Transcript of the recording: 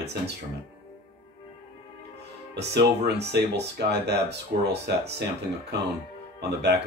Its instrument. A silver and sable skybab squirrel sat sampling a cone on the back